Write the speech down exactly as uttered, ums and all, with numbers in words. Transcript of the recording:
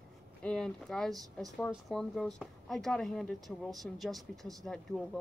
And guys, as far as form goes, I gotta hand it to Wilson just because of that dual